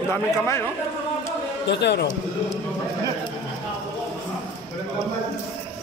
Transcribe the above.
Ang daming kamay, oh. 2-0.